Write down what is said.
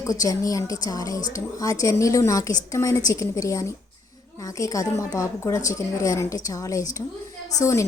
నాకు జర్నీ అంటే చాలా ఇష్టం. ఆ జర్నీలో నాకు ఇష్టమైన చికెన్ బిర్యానీ, నాకే కాదు మా బాబు కూడా చికెన్ బిర్యానీ అంటే చాలా ఇష్టం. సో నేను.